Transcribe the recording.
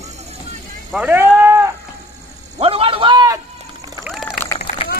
बावडे. वड वड वड.